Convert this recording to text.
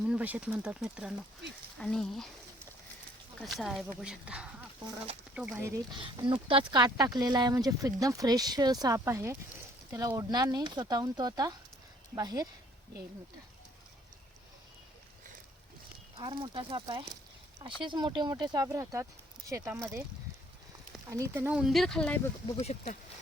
ग्रामीण भाषेत म्हणतात मित्रांनो. आणि कसं आहे बघू शकता, आपण तो बाहेर येईल. नुकताच काट टाकलेला आहे, म्हणजे एकदम फ्रेश साप आहे. त्याला ओढणार नाही, स्वतःहून तो आता बाहेर येईल मित्र. फार मोठा साप आहे. असेच मोठे मोठे साप राहतात शेतामध्ये आणि त्यांना उंदीर खाल्लाय, बघू शकता.